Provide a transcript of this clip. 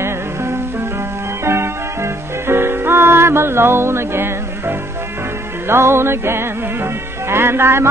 I'm alone again, and I'm